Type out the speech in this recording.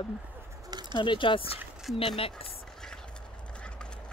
And it just mimics.